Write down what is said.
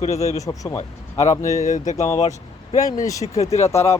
করে যাইবে সব সময়। আর আপনি দেখলাম আবার প্রাইমারি শিক্ষার্থীরা তারা।